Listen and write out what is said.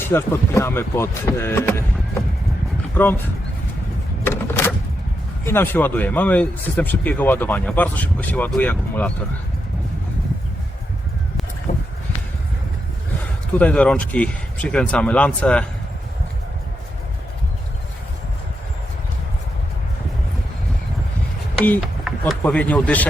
Zasilacz podpinamy pod prąd i nam się ładuje. Mamy system szybkiego ładowania. Bardzo szybko się ładuje akumulator. Tutaj do rączki przykręcamy lance. I odpowiednią dyszę.